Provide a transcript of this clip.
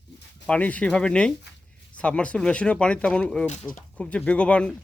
পানি সেইভাবে নেই, সাবমার্সিবল মেশিনেও পানি তেমন খুব যে বেগবান।